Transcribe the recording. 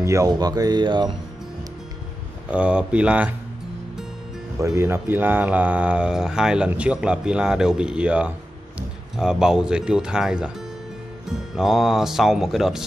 Nhiều vào cái Pila, bởi vì là Pila là hai lần trước là Pila đều bị bầu rồi tiêu thai rồi. Nó sau một cái đợt.